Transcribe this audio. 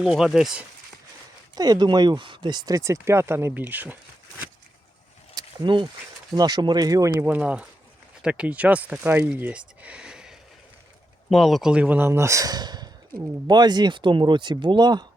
Волога десь, та я думаю, десь 35, не більше. Ну, в нашому регіоні вона в такий час така і є. Мало коли вона в нас у базі, в тому році була.